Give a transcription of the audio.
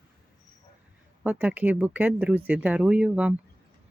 Отакий букет, друзі, дарую вам.